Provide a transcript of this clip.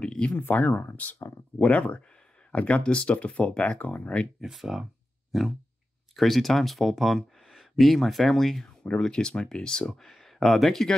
Even firearms, whatever. I've got this stuff to fall back on, right? If, you know, crazy times fall upon me, my family, whatever the case might be. So thank you guys.